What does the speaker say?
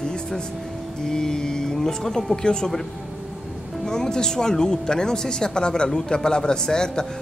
E nos conta um pouquinho sobre, vamos dizer, sua luta, né? Não sei se a palavra luta é a palavra certa.